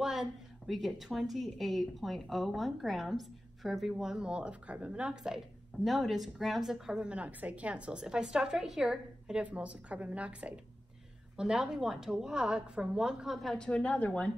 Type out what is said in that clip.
We get 28.01 grams for every 1 mole of carbon monoxide. Notice grams of carbon monoxide cancels. If I stopped right here, I'd have moles of carbon monoxide. Well, now we want to walk from one compound to another one.